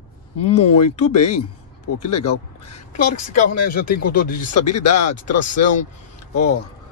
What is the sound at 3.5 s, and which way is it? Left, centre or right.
Speech, left.